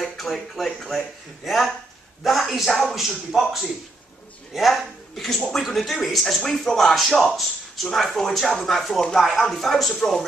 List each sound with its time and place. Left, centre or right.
0.0 s speech: centre
4.6 s speech: centre